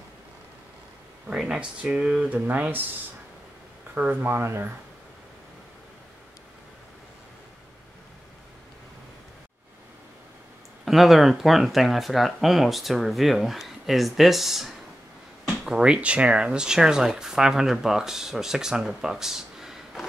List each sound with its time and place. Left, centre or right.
1.3 s speech: centre
3.9 s speech: right
10.9 s speech: centre